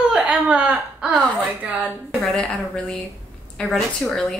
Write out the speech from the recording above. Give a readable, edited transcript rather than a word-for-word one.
Emma, oh my god. I read it too early.